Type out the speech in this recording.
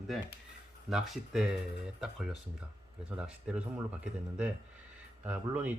낚싯대에 딱 걸렸습니다. 그래서 낚싯대를 선물로 받게 됐는데, 물론 이